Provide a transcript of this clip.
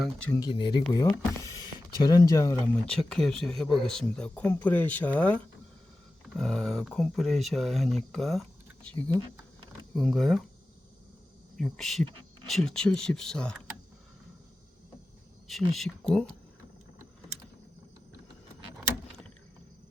전기 내리고요. 절연저항을 한번 체크해 보겠습니다. 콤프레셔 하니까 지금 뭔가요? 67, 74, 79.